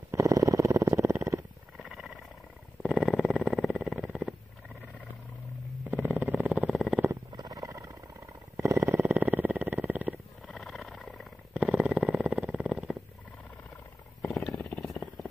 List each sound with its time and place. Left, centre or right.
0.1 s purr: right
1.8 s wild animals: centre
2.8 s purr: centre
5.9 s purr: right
6.7 s purr: centre
7.3 s purr: right; by 10.2 s centre
10.4 s a sound: centre
11.5 s purr: centre
14.2 s wild animals: centre
14.8 s purr: centre